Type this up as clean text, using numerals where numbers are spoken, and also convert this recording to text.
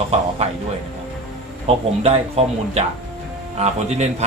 ขออภัยด้วยนะครับ เพราะผมได้ข้อมูลจาก คนที่เล่นพระ